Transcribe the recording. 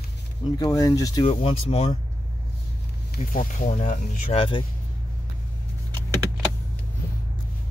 Let me go ahead and just do it once more before pulling out into traffic.